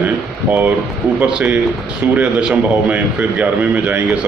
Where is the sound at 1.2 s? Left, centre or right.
Centre.